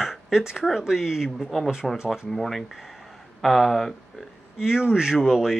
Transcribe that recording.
It's currently almost 1 o'clock in the morning. Usually